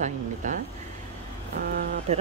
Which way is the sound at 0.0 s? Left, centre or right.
Right.